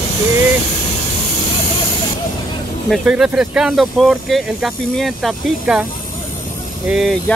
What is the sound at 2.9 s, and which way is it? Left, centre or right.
Speech, centre.